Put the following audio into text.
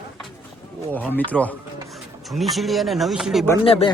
ઓહો મિત્રો, જૂની સીડી અને નવી સીડી બંને બે.